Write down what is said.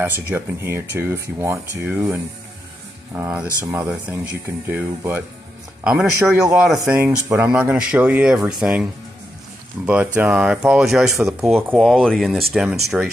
Passage up in here too if you want to, and there's some other things you can do, but I'm going to show you a lot of things, but I'm not going to show you everything. But I apologize for the poor quality in this demonstration.